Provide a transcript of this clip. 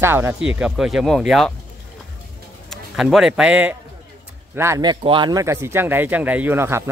20 นาที เกือบครึ่งชั่วโมง เดี๋ยว คันบ่ได้ไปร้านแม่กรมันก็สิจั่งใดจั่งใดอยู่เนาะครับ